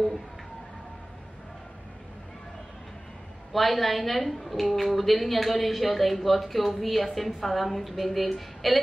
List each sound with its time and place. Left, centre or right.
3.5 s a woman's voice: centre